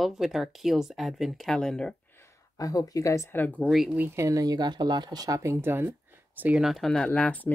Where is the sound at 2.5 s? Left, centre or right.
Left.